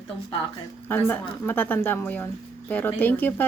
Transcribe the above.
Itong pocket. Matatanda mo yon. Pero thank you pa.